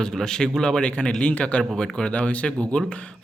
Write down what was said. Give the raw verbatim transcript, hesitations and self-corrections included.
সেগুলো আবার এখানে লিঙ্ক আকার প্রোভাইড করে দেওয়া হয়েছে গুগল।